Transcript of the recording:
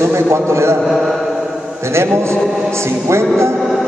Sume, ¿cuánto le da? Tenemos 50.